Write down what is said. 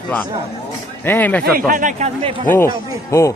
Lá. Hein, mestre Antônio? Vou.